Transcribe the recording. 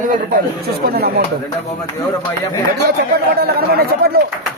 రూపాయలు చూసుకోండి అమౌంట్. రెండో బహుమతి ఎవరబ్బా? గట్టిగా చప్పట్లు కొట్టాలి, కనబడి చప్పట్లు.